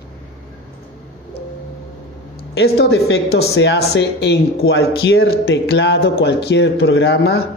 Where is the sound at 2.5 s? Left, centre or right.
Left.